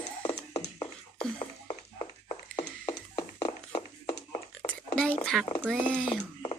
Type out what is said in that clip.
ได้ผักแล้ว